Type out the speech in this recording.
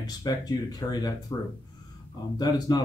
Expect you to carry that through. That is not